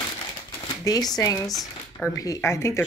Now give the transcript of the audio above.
These things are, I think they're